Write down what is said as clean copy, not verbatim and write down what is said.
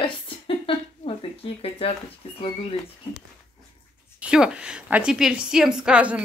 Вот такие котяточки, сладулечки. Все, а теперь всем скажем.